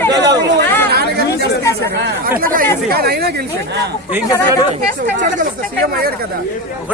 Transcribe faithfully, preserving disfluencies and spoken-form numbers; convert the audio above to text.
నాన్నగారిని దెబ్బతీశారు. అట్లాగే అయింది కానీ అయినా గెలిచాడు. వచ్చాడు కదా, సీఎం అయ్యాడు కదా.